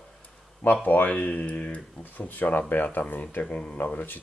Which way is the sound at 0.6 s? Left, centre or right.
Left.